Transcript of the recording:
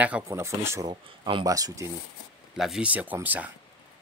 Y'a ka kunnafoni sɔrɔ, anw b'a soutenir. La vie, c'est comme ça.